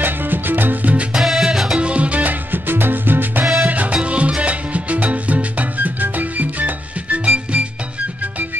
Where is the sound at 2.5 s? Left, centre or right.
Right.